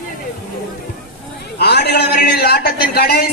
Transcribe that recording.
ஆடுகளம் ஆட்டத்தின் கடைசி.